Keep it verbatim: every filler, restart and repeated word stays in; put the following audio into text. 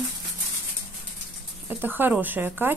Это хорошее качество.